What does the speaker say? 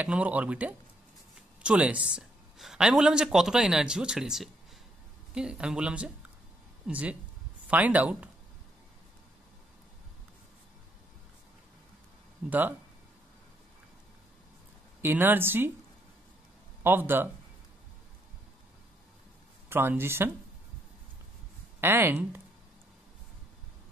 নম্বর অরবিটে চলে এসছে। আমি বললাম যে কতটা এনার্জিও ছেড়েছে। আমি বললাম যে find out the energy of the transition and